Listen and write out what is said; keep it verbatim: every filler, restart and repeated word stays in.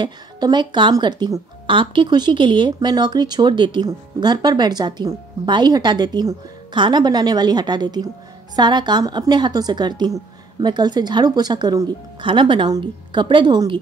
तो मैं एक काम करती हूँ, आपकी खुशी के लिए मैं नौकरी छोड़ देती हूँ, घर पर बैठ जाती हूँ, बाई हटा देती हूँ, खाना बनाने वाली हटा देती हूँ, सारा काम अपने हाथों से करती हूँ। मैं कल से झाड़ू पोछा करूंगी, खाना बनाऊंगी, कपड़े धोऊंगी।